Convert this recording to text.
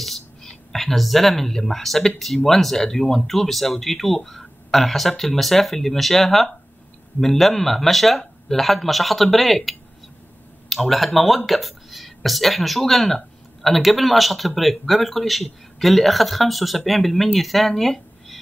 إحنا الزلمة اللي لما حسبت T 1 زائد U 1 2 بيساوي T 2، أنا حسبت المسافة اللي مشاها من لما مشى لحد ما شحط brake أو لحد ما وقف. بس إحنا شو قلنا؟ أنا قبل ما اشحط brake وقبل كل شيء قال لي اخذ 75% ثانية.